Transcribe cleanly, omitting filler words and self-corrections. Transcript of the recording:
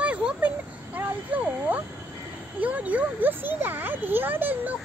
I hope in, and also you see that here there's no.